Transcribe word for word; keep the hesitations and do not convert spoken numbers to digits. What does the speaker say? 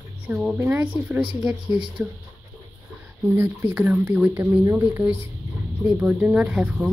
So it will be nice if Rusi gets used to not be grumpy with Tamino, because they both do not have home.